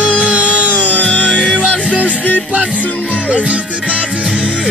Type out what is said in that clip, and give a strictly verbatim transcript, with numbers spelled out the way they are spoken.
И воздушный поцелуй. Воздушный поцелуй.